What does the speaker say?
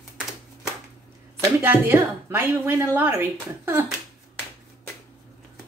Some of you guys, yeah, might even win the lottery.